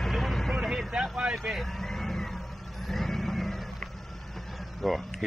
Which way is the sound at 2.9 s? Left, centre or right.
Centre.